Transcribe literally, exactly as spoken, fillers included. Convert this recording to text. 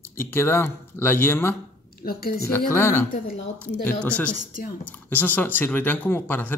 Y queda la yema y Lo que decía la clara. De la, de la Entonces, otra cuestión. Esos servirían como para hacer.